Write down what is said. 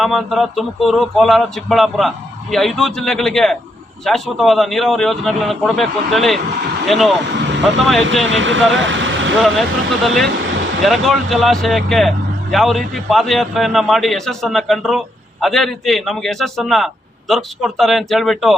ಗ್ರಾಮಾಂತರ, ತುಮಕೂರು, ಕೋಲಾರ, ಚಿಕ್ಕಬಳ್ಳಾಪುರ ಈ 5 ಜಿಲ್ಲೆಗಳಿಗೆ ಶಾಶ್ವತವಾದ ನೀರಾವರಿ ಯೋಜನೆಗಳನ್ನು ಕೊಡಬೇಕು ಅಂತೇಳಿ ಏನು ಪ್ರಥಮ ಹೆಜ್ಜೆಯನ್ನು ಇಟ್ಟಿದ್ದಾರೆ. ಇವರ ನೇತೃತ್ವದಲ್ಲಿ ಯರಗೋಳ್ ಜಲಾಶಯಕ್ಕೆ ಯಾವ ರೀತಿ ಪಾದಯಾತ್ರೆಯನ್ನು ಮಾಡಿ ಯಶಸ್ಸನ್ನು ಕಂಡರು, ಅದೇ ರೀತಿ ನಮಗೆ ಯಶಸ್ಸನ್ನು ದೊರಕಿಸ್ಕೊಡ್ತಾರೆ ಅಂತ ಹೇಳ್ಬಿಟ್ಟು.